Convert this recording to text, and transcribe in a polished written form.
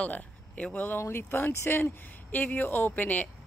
It will only function if you open it.